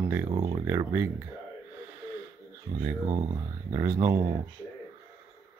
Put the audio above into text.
They go, they're big. So they go, there is no.